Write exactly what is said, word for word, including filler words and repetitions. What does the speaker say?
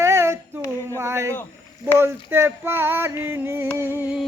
তোমায় বলতে পারিনি।